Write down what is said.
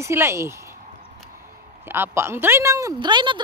Sila eh. Si Apa. Ang dry na.